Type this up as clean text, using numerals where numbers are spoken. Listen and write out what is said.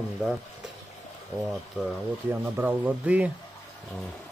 Да. Вот я набрал воды.